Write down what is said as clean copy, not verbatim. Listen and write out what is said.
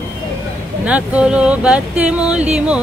Nakoloba te molimo.